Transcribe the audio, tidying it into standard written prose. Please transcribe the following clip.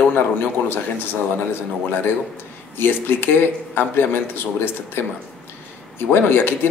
Una reunión con los agentes aduanales en Nuevo Laredo y expliqué ampliamente sobre este tema. Y bueno, y aquí tiene.